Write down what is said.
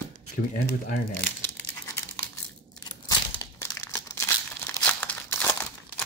Can we end with Iron Hands?